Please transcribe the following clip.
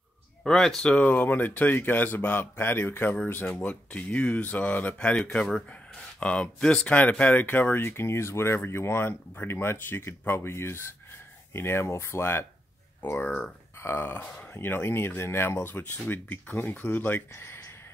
Alright, so I'm going to tell you guys about patio covers and what to use on a patio cover. This kind of patio cover, you can use whatever you want, pretty much. You could probably use enamel flat or you know, any of the enamels, which would include like